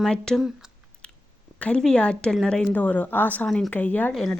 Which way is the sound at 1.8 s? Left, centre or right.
Centre.